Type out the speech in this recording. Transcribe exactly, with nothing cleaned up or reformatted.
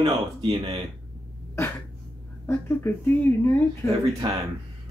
No, it's D N A. I took a D N A test. Every time.